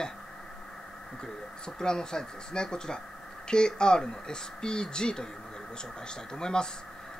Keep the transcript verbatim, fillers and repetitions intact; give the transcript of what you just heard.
ウクレレ、ソプラノサイズですね。こちらケーアールのエスピージーというモデルをご紹介したいと思います。